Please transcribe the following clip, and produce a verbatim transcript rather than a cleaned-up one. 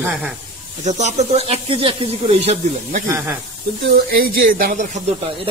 হ্যাঁ হ্যাঁ। আচ্ছা, তো আপনি তো এক কেজি এক কেজি করে হিসাব দিলেন নাকি? হ্যাঁ হ্যাঁ। কিন্তু এই যে দানাদার খাদ্যটা, এটা।